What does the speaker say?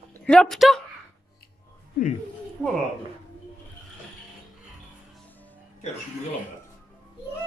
Labda. Van a labda. Keresünk meg a labdát.